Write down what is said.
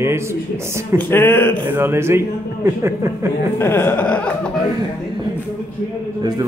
Is. There's our Lizzie. There's the